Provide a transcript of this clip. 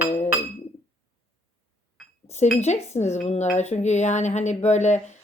Sevineceksiniz bunlara. Çünkü yani hani böyle.